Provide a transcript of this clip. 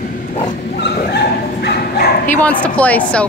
He wants to play so